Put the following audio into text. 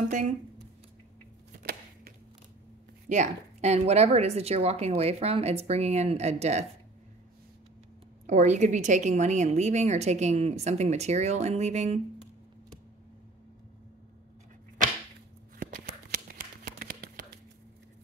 Something. Yeah. And whatever it is that you're walking away from, it's bringing in a death. Or you could be taking money and leaving, or taking something material and leaving.